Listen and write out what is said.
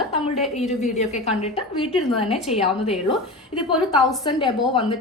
നമ്മളുടെ ഈ ഒരു വീഡിയോ ഒക്കെ കണ്ടിട്ട് വീട്ടിലിരുന്ന് തന്നെ ചെയ്യാവുന്നതേ ഉള്ളൂ. ഇതിപ്പോൾ ഒരു 1000 എബോവ്.